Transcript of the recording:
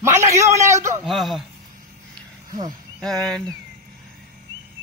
માના કીધો મને આવ્યો તો. હા. એન્ડ.